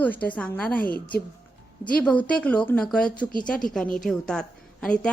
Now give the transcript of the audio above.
गोष्ट सांगणार आहे जी बहुतेक लोक नकळत चुकीच्या ठिकाणी ठेवतात आणि त्या.